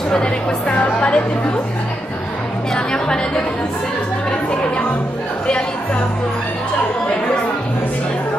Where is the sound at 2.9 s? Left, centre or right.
Left.